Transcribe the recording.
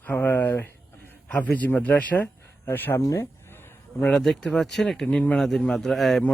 হাফিজি মাদ্রাসা সামনে আপনারা দেখতে পাচ্ছেন একটা নির্মাণাধীন।